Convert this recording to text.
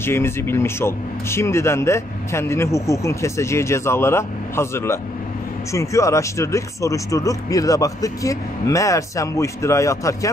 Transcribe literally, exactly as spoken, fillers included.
Bilmiş ol. Şimdiden de kendini hukukun keseceği cezalara hazırla. Çünkü araştırdık, soruşturduk, bir de baktık ki meğer sen bu iftirayı atarken